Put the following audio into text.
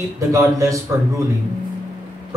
Keep the godless from ruling.